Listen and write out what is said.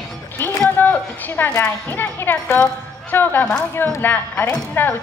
黄色のうちわがひらひらと蝶が舞うような可憐な。